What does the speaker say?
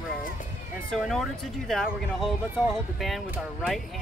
Row. And so in order to do that, we're going to hold, let's all hold the band with our right hand.